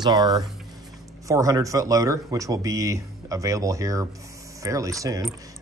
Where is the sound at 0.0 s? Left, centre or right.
Centre.